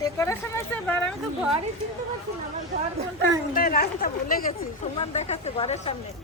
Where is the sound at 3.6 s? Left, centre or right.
Left.